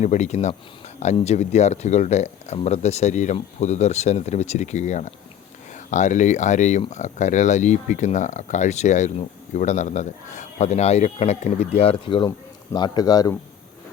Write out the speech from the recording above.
പഠിക്കുന്ന 5 വിദ്യാർത്ഥികളുടെ മൃതശരീരം പൊതുദർശനത്തിന് വെച്ചിരിക്കുകയാണ്. ആരെയും കരളലിയിപ്പിക്കുന്ന കാഴ്ചയായിരുന്നു ഇവിടെ നടന്നത്. പതിനായിരക്കണക്കിന് വിദ്യാർത്ഥികളും നാട്ടുകാരും.